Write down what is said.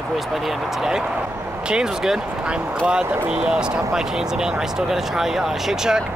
Voice by the end of today. Cane's was good. I'm glad that we stopped by Cane's again. I still got to try Shake Shack.